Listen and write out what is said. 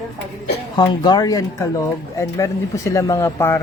Hungarian kalog, and meron din po sila mga.